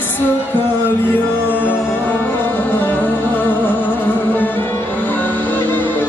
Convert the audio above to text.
Sekalian.